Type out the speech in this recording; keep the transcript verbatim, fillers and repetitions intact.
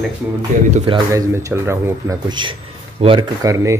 Next moment पे। अभी तो फिलहाल गाइज मैं चल रहा हूँ अपना कुछ वर्क करने।